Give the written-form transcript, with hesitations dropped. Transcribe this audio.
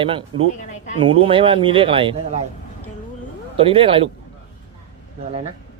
มั่งรู้หนูรู้ไหมว่ามีเลขอะไร เลขอะไร จะรู้หรือ ตัวนี้เลขอะไรลูก เลขอะไรนะ